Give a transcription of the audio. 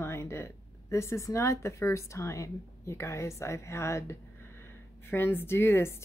Lined it. This is not the first time, you guys, I've had friends do this.